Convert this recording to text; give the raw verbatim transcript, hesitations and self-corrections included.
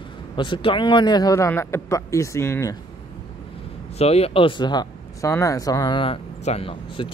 我是刚刚列车长的一百一十一年十二月二十号，双难双难站哦，是。